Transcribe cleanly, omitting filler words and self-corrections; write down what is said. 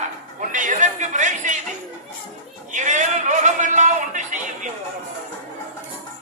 உன்னை எதற்கு பிறவி செய்து இரேழு லோகமெல்லாம் ஒன்று செய்ய வேண்டும்.